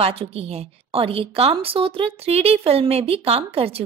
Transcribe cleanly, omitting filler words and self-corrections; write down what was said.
चुकी हैं और ये कामसूत्र 3D film में भी काम कर चुकी।